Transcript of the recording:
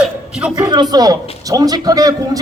기독교인으로서 정직하게 공직.